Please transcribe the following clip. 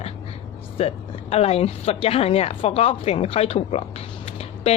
อะไรสักอย่างเนี่ยฟอก็ออกเสียงไม่ค่อยถูกหรอก เป็